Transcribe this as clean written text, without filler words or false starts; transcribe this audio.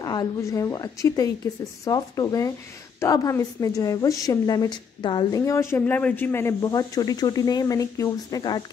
आलू जो है वो अच्छी तरीके से सॉफ्ट हो गए हैं। तो अब हम इसमें जो है वो शिमला मिर्च डाल देंगे। और शिमला मिर्च भी मैंने बहुत छोटी छोटी नहीं, मैंने क्यूब्स में काट।